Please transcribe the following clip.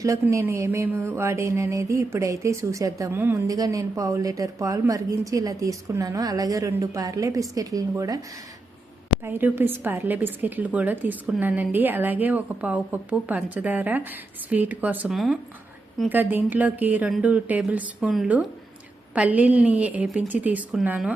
ఇంట్లోకి నేను ఏమేమి వాడాను అనేది ఇప్పుడైతే చూసేద్దాము. ముందుగా నేను పావు లీటర్ పాలు మరిగించి ఇలా తీసుకున్నాను. అలాగే 2 పార్లే బిస్కెట్లను కూడా 5 రూపీస్ పార్లే బిస్కెట్లు కూడా తీసుకున్నానండి. అలాగే ఒక పావు కప్పు పంచదార స్వీట్ కోసము, ఇంకా దీంట్లోకి 2 టేబుల్ స్పూన్లు పల్లీల్ని వేపించి తీసుకున్నాను.